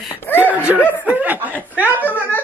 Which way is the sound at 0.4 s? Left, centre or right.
Right.